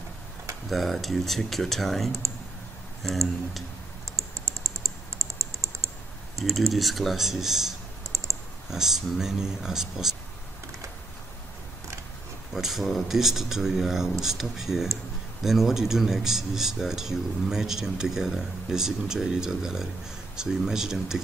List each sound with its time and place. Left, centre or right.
0.7 s speech: centre
4.2 s typing: right
6.3 s speech: centre
8.1 s clicking: right
8.6 s speech: centre
12.5 s speech: centre